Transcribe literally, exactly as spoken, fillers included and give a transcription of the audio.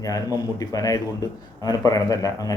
ഞാൻ മമ്മൂട്ടി ഫാനായതുകൊണ്ട് അങ്ങനെ പറയണതല്ല. അങ്ങനെ.